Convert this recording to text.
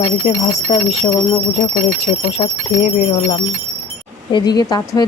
বাড়িতে ভাস্তা বিশ্বকর্মা পূজা করেছে, প্রসাদ খেয়ে বের হলাম। এদিকে তাথৈ।